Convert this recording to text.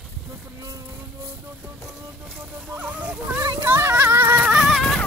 Oh my God!